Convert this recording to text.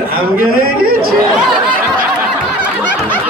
I'm gonna get you.